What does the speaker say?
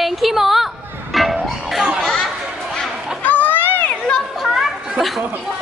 งขี้โม้ โอ้ยลมพัด